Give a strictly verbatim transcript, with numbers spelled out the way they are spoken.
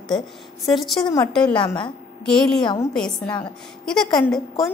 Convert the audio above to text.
சிரித்தது மட்டும் இல்லாமல் கேலியாகவும் பேசினாங்க. இதை கண்டு கொஞ்சம்.